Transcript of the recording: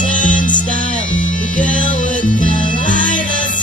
Turnstile, the girl with kaleidoscope.